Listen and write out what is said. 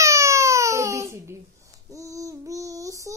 ABCD. E B C.